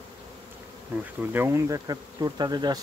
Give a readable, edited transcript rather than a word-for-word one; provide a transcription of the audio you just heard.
Nu știu de unde, că turta de deasupra.